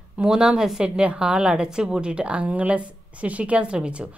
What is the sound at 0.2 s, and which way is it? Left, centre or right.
A woman's voice, centre.